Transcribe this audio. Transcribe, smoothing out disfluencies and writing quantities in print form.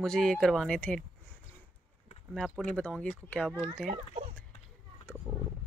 मुझे ये करवाने थे, मैं आपको नहीं बताऊंगी इसको क्या बोलते हैं। तो।